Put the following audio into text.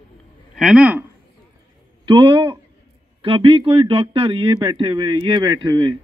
है ना? तो कभी कोई डॉक्टर, ये बैठे हुए, ये बैठे हुए।